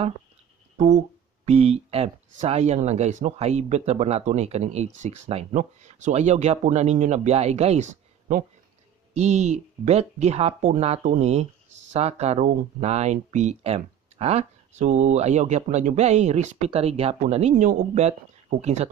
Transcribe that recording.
2 PM. Sayang lang guys, no? High bet na ba nato ni kaning 869, no? So ayaw gihapon na ninyo na biyahe guys, no? I-bet gihapon nato ni sa karong 9 PM. Ha? So ayaw gihapon na ninyo biyahe, respetari gihapon na ninyo og bet kung kinsa.